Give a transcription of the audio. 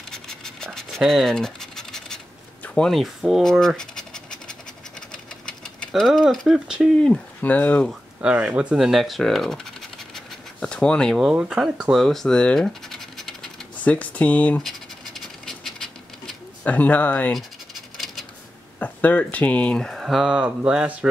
A 10, 24, 15. No. All right, what's in the next row? A 20. Well, we're kind of close there. 16, a 9, a 13. Oh, last row.